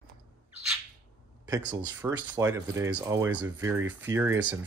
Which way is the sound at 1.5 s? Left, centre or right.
Centre.